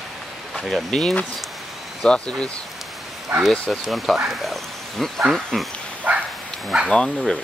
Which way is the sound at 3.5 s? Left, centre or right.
Centre.